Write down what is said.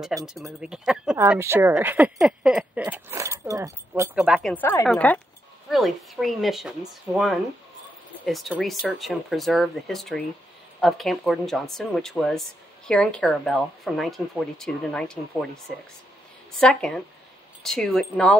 Tend to move again. I'm sure. Well, let's go back inside. Okay. Really, three missions. One is to research and preserve the history of Camp Gordon Johnston, which was here in Carrabelle from 1942 to 1946. Second, to acknowledge